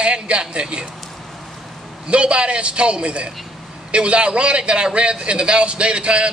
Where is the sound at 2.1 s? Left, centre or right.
Right.